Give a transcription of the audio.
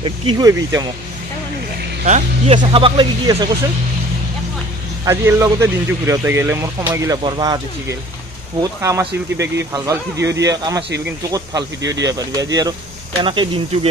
কি খুৱাবি এতিয়া মোক? হা, কি আছে খাবাক লাগি, কি আছে কচোন? আজি এৰ লগতে দিনটো ঘূৰাওঁতে গ'লে মোৰ সময়গিলা বৰবাদ উঠি গ'ল। বহুত কাম আছিল, কিবা কিবি ভাল ভাল ভিডিঅ' দিয়া কাম আছিল, কিন্তু ক'ত ভাল ভিডিঅ' দিব পাৰিবি আজি আৰু এনেকৈ দিনটো।